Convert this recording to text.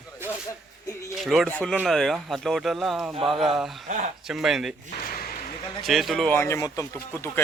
Load full ఉన్నది కదా, అట్లా హోటల్లో బాగా చెంబైంది. చేతులు అంగి మొత్తం తుక్కు తుక్కు.